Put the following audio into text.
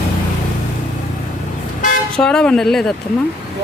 Soda బండి వెళ్ళలేదు అత్తమ్మ.